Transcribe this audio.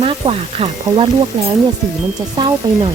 มากกว่าค่ะ เพราะว่าลวกแล้วเนี่ยสีมันจะเศร้าไปหน่อย